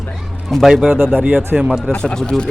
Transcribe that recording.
ভাই ব্রাদার দাঁড়িয়ে আছে, মাদ্রাসার হুজুর।